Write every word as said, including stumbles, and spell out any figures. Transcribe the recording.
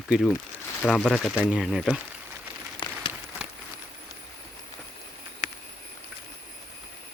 കുരുവും റബ്ബറൊക്കെ തന്നെയാണ് കേട്ടോ.